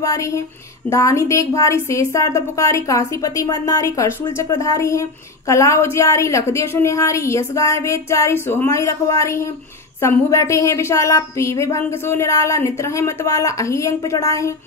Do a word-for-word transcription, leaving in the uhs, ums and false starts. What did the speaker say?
सवारी हैं। दानी देख भारी शेष शारदा पुकारी, काशीपति मदनारी करशूल चक्रधारी हैं। कला उजियारी लखदेव सुनिहारी, यस गाय वेदचारी सोहमाई रखवारी हैं। शंभु बैठे हैं विशाला, पीवे भंग सो निराला, नित्र है मतवाला अही अंग पे चढ़ाए हैं।